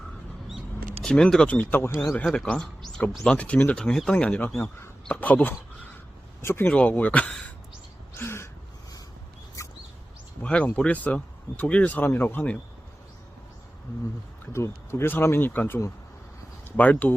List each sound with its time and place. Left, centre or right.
1.0 s speech: centre; by 6.7 s left
6.7 s speech: centre
8.1 s gasp: left
10.4 s speech: centre
14.5 s speech: left